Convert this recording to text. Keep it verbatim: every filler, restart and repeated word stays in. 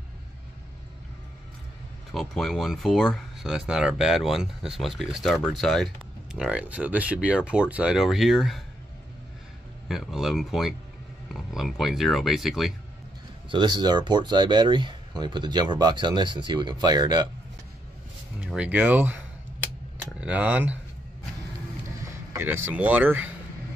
twelve point one four, so that's not our bad one. This must be the starboard side. All right, so this should be our port side over here. Yep, eleven point, eleven point zero basically. So this is our port side battery. Let me put the jumper box on this and see if we can fire it up. Here we go. Turn it on. Get us some water.